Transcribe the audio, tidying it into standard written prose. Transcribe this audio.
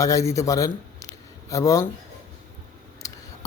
লাগাই দিতে পারেন। এবং।